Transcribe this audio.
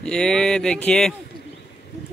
ये देखिए।